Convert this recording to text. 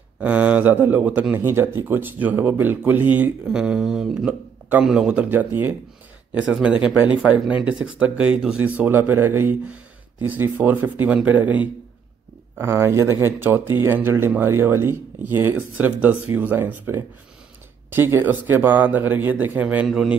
ज़्यादा लोगों तक नहीं जाती, कुछ जो है वो बिल्कुल ही कम लोगों तक जाती है। जैसे इसमें देखें पहली 596 तक गई, दूसरी 16 पे रह गई, तीसरी 451 पे रह गई। हाँ, ये देखें चौथी एंजल डिमारिया वाली, ये सिर्फ 10 व्यूज़ आए इस पर, ठीक है। उसके बाद अगर ये देखें वैन रूनी।